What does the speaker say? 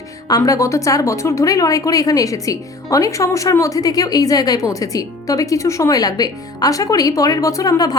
আমরা গত 4 বছর ধরে লড়াই করে এখানে এসেছি। অনেক সমস্যার মধ্যে থেকেও এই জায়গায় পৌঁছেছি। তবে কিছু সময় লাগবে। আশা করি পরের বছর আমরা।